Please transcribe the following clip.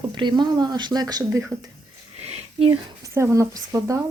Поприймала, аж легше дихати. І все вона поскладала.